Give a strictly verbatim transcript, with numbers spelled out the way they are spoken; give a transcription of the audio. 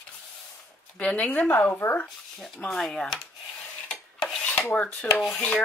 Bending them over. Get my uh, score tool here.